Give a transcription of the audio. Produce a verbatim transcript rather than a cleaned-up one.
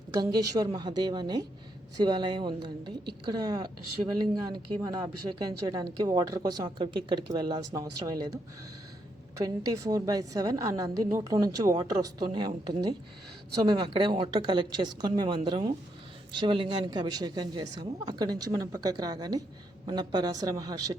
గంగేశ్వర్ మహాదేవ్ అనే శివాలయం ఉందండి. ఇక్కడ శివలింగానికి మనం అభిషేకం చేయడానికి వాటర్ కోసం అక్కడికి ఇక్కడికి వెళ్ళాల్సిన అవసరమే లేదు. Twenty four by seven ఆ నంది నోట్లో నుంచి వాటర్ వస్తూనే ఉంటుంది. సో మేము అక్కడే వాటర్ కలెక్ట్ చేసుకొని మేము అందరము శివలింగానికి అభిషేకం చేసాము. అక్కడి నుంచి మనం పక్కకు రాగానే మన పరాశర మహర్షి.